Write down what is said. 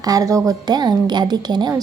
ಹರಿದೋಗುತ್ತೆ ಹಂಗೆ. ಅದಕ್ಕೇ.